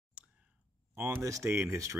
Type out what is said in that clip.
On this day in history,